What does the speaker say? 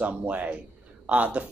Some way. The